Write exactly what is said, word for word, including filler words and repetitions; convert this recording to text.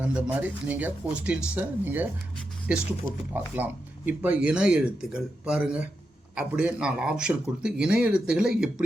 அந்த மாதிரி நீங்கள் கொஸ்டின்ஸை நீங்கள் டெஸ்ட்டு போட்டு பார்க்கலாம். இப்போ இணை எழுத்துக்கள் பாருங்கள். அப்படியே நாலு ஆப்ஷன் கொடுத்து இணை எழுத்துக்களை எப்படி.